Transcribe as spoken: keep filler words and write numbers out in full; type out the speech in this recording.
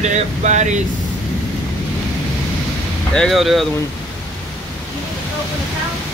Everybody's. There go the other one.